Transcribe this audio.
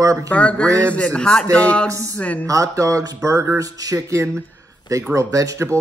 Barbecue ribs and hot dogs and hot dogs, burgers, chicken. They grill vegetables.